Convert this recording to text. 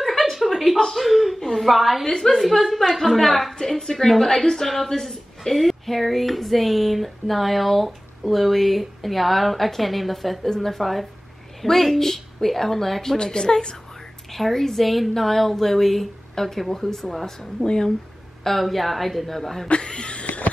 Graduation. Right. This was supposed to be my comeback to Instagram, but I just don't know if this is it. Harry, Zayn, Niall, Louis, and yeah, I can't name the fifth. Isn't there five? Harry. Wait, hold on. I actually might get it. What'd you say so far? Harry, Zayn, Niall, Louis. Okay, well, who's the last one? Liam. Oh yeah, I did know about him.